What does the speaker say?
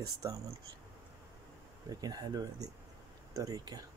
استعمل، لكن حلوة دي طريقة.